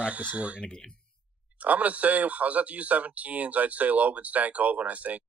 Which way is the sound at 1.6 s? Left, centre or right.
Right.